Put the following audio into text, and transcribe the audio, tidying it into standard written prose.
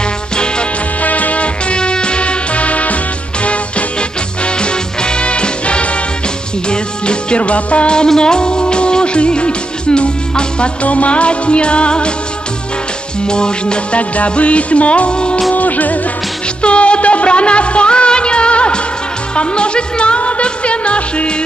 Если сперва помножить, ну а потом отнять, можно тогда, быть может, что-то про нас понять. Помножить надо все наши.